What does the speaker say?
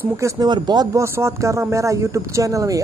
मुकेश नेवार बहुत बहुत स्वागत कर रहा हूँ मेरा यूट्यूब चैनल में।